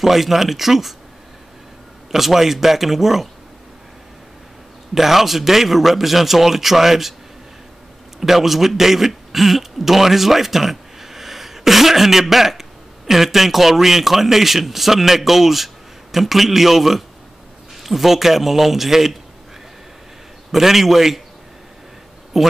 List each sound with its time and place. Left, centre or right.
0.0 s a man's voice: centre
2.1 s a man's voice: centre
4.9 s a man's voice: centre
8.2 s a man's voice: centre
20.5 s a man's voice: centre
22.3 s a man's voice: centre